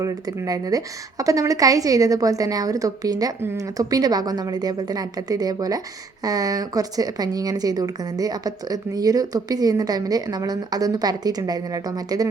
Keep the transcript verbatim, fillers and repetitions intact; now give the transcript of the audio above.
എടുത്തിട്ടുണ്ടായിരുന്നത്. അപ്പോൾ നമ്മൾ കൈ ചെയ്തതുപോലെ തന്നെ ആ ഒരു തൊപ്പീന്റെ തൊപ്പീന്റെ ഭാഗം നമ്മൾ ഇതേപോലെ തന്നെ അറ്റത്ത് ഇതേപോലെ കുറച്ച് പഞ്ഞി ഇങ്ങനെ ചെയ്ത് കൊടുക്കുന്നുണ്ട്. അപ്പോൾ ഈ ഒരു തൊപ്പി ചെയ്യുന്ന ടൈമിൽ നമ്മളൊന്ന് അതൊന്ന് പരത്തിയിട്ടുണ്ടായിരുന്നില്ല കേട്ടോ. മറ്റേത്.